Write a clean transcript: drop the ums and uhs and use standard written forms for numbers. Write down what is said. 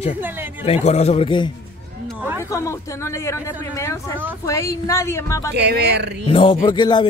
Rencoroso, ¿por qué? No, porque como usted no le dieron de primero, se fue y nadie más va a tener. Berrinche. No, porque la